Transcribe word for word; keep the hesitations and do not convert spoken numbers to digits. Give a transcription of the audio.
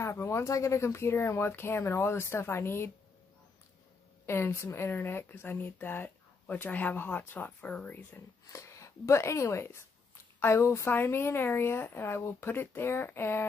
Happen. Once I get a computer and webcam and all the stuff I need, and some internet, because I need that, which I have a hotspot for a reason. But anyways, I will find me an area and I will put it there, and